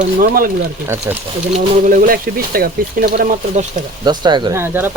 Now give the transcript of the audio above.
Normal গুলো আর কি। আচ্ছা আচ্ছা। এই যে নর্মাল গুলো, এগুলো 120 টাকা পিস, কিনা পরে মাত্র 10 টাকা। 10 টাকা করে। হ্যাঁ, যারা।